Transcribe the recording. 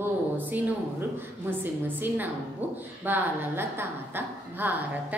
ఓసినోరు, ముసిముసి నవ్వు, బాలల తాత, భారత.